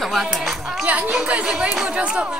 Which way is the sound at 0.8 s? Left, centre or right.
Right.